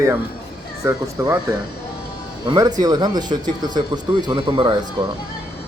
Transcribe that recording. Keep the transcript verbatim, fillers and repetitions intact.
Це куштувати. В Америці є легенда, що ті, хто це куштують, вони помирають скоро.